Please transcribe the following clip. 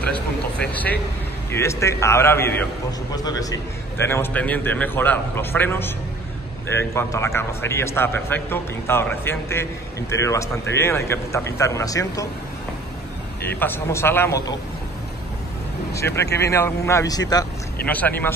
3.CS y de este habrá vídeo, por supuesto que sí. Tenemos pendiente mejorar los frenos. En cuanto a la carrocería está perfecto, pintado reciente, interior bastante bien, hay que tapizar un asiento. Y pasamos a la moto. Siempre que viene alguna visita y no se anima a